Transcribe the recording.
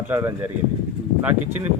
మాట్లాడడం జరిగింది. నాకు ఇచ్చింది.